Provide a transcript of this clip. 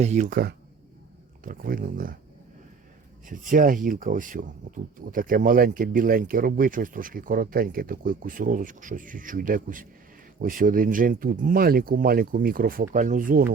Гілка. Так видно, да. Ця гілка ось. Отут отаке маленьке біленьке робить, щось трошки коротеньке, таку якусь розочку, щось чуть-чуть, да, якусь ось один джин тут. Маленьку-маленьку мікрофокальну зону.